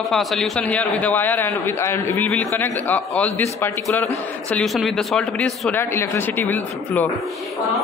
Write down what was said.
Of solution here with the wire, and we will connect all this particular solution with the salt bridge so that electricity will flow.